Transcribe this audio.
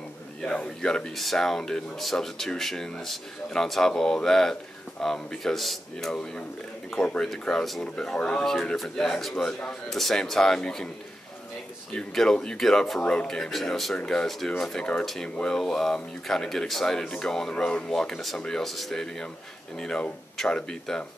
You got to be sound in substitutions, and on top of all that, because you incorporate the crowd, it's a little bit harder to hear different things. But at the same time, you get up for road games. Certain guys do. I think our team will. You kind of get excited to go on the road and walk into somebody else's stadium and try to beat them.